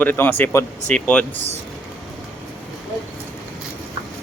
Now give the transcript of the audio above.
Rito nga seafoods.